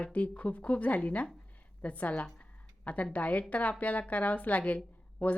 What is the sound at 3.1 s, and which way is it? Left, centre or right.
A woman's voice, left.